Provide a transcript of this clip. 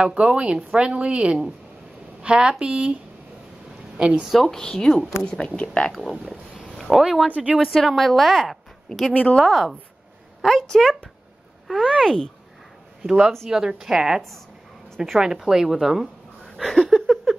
Outgoing and friendly and happy. And he's so cute. Let me see if I can get back a little bit. All he wants to do is sit on my lap and give me love. Hi, Tip. Hi. He loves the other cats. He's been trying to play with them.